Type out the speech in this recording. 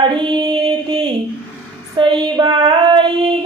काढीती Saibai.